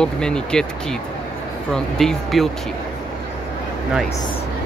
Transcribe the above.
Dogman Get Kid from Dave Pilkey. Nice.